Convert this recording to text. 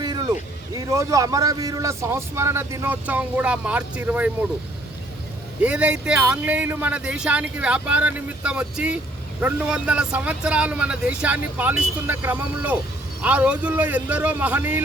వీరులు ఈరోజు అమరవీరుల సంస్మరణ దినోత్సవం కూడా మార్చి 23. ఏదైతే ఆంగ్లేయులు మన దేశానికి వ్యాపార నిమిత్తం వచ్చి 200 సంవత్సరాలు మన దేశాన్ని పాలిస్తున్న క్రమంలో ఆ రోజుల్లో ఎందరో మహనీయులు.